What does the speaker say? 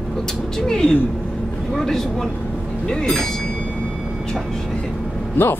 What do you mean? You just want New Year's. Chat shit. No.